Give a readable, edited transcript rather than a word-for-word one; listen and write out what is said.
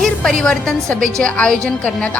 परिवर्तन सभेचे आयोजन करण्यात.